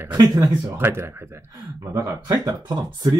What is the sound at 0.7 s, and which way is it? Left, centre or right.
Speech, right.